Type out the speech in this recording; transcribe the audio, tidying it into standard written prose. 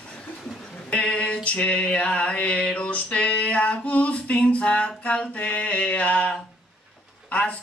Etxea erostea guztintzat kaltea.